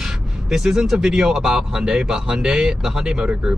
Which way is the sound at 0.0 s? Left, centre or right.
Centre.